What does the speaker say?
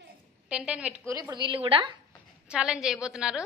10 10 పెట్టుకోరు. ఇప్పుడు వీళ్ళు కూడా ఛాలెంజ్ చేయబోతున్నారు.